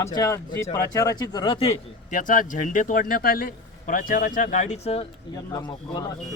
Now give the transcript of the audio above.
आमच्या जी प्रचाराची रथ आहे त्याचा झेंडे तोडण्यात आले. प्रचाराच्या गाडीचं यांना बोला.